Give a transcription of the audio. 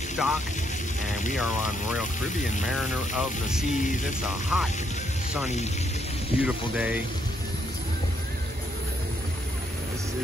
Dock, and we are on Royal Caribbean Mariner of the Seas. It's a hot, sunny, beautiful day. This